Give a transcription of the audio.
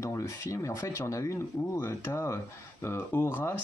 Dans le film. Et en fait, il y en a une où tu as Horace.